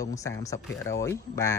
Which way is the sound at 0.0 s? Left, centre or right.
Centre.